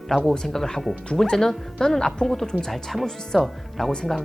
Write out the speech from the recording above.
라고 생각을 하고, 두 번째는 나는 아픈 것도 좀 잘 참을 수 있어 라고 생각.